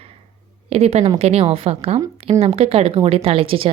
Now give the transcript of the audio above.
ഇതിപ്പോൾ നമുക്കിനി ഓഫാക്കാം. ഇനി നമുക്ക് കടുകും കൂടി തളിച്ച്.